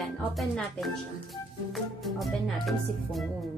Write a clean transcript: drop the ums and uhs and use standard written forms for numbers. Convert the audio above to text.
Open natin siya. Open natin si phone.